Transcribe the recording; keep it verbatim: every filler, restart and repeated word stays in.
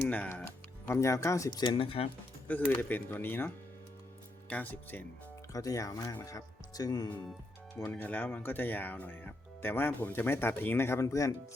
ความยาว เก้าสิบ เซนนะครับ ก็คือจะเป็นตัวนี้เนาะ เก้าสิบ เซนเขาจะยาวมากนะครับ ซึ่ง วนกันแล้วมันก็จะยาวหน่อยครับ แต่ว่าผมจะไม่ตัดทิ้งนะครับเพื่อนๆ